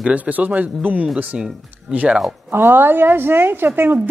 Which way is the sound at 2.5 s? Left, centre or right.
Right.